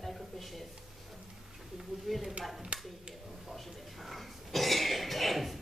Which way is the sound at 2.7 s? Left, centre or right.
Right.